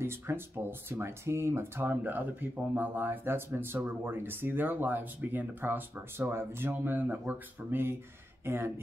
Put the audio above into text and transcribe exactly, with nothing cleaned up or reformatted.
These principles to my team. I've taught them to other people in my life. That's been so rewarding to see their lives begin to prosper. So I have a gentleman that works for me, and